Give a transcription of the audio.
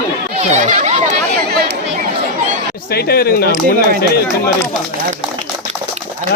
ஸ்ட்ரைட்டாக இருங்கண்ணா, முன்ன செடி வச்ச மாதிரி.